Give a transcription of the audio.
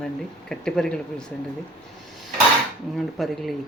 అండి కట్టి పరిగెల పులుసు అండి ఇది. పరిగెలు.